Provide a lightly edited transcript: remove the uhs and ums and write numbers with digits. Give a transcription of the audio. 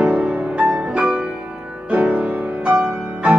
(no speech)